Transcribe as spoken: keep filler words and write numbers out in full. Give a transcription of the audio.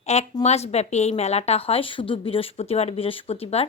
এক মাস ব্যাপী এই মেলাটা হয়, শুধু বৃহস্পতিবার বৃহস্পতিবার।